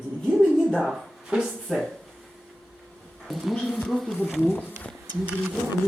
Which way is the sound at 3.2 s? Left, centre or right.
Centre.